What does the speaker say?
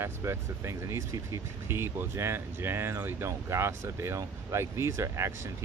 Aspects of things, and these people generally don't gossip. They don't, like, these are action